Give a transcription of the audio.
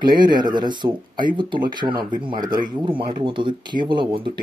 Player ಯಾರಿದ್ದಾರೆ, so 50 ಲಕ್ಷವನ್ನ win ಮಾಡಿದ್ದಾರೆ. ಇವರು ಮಾಡಿರುವಂತದ್ದು ಕೇವಲ ಒಂದು.